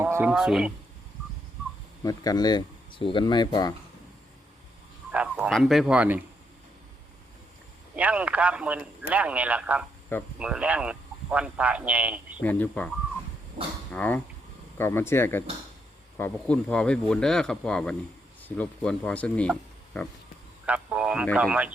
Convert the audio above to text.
0-0 หมดกันเลย สู้กันไหมพ่อ ครับผม ฝันไปพ่อนี่ ยังครับ มื้อแลงนี่แหละครับ ครับ มื้อแลงวันพระใหญ่ แม่นอยู่พ่อ เอา ก็มาเชียร์ก็ขอบพระคุณพ่อไพบูลย์เด้อครับพ่อ บัดนี้สิรบกวนพ่อส่ำนี้ครับ ครับผม ได้ ก็มา